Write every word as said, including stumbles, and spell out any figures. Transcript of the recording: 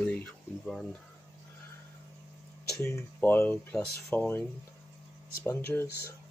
We run two BioPlus Fine sponges.